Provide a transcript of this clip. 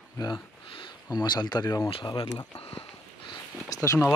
Ya vamos a saltar y vamos a verla. Esta es una